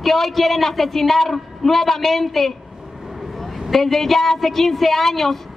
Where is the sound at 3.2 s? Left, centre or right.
Centre.